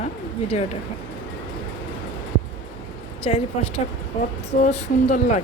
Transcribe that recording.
ভিডিওটা। চারিপাশটা কত সুন্দর লাগে।